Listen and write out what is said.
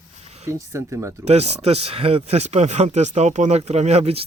5 cm. To jest, powiem wam, to jest ta opona, która miała być.